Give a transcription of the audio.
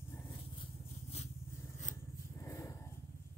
(no speech)